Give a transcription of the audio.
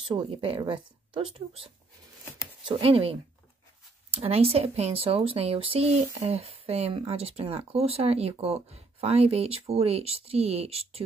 So you're better with those tools. So anyway, a nice set of pencils. Now you'll see if I just bring that closer, you've got 5H, 4H, 3H,